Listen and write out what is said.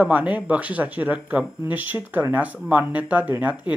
बक्षिसाची रक्कम निश्चित करण्यास मान्यता देण्यात येते.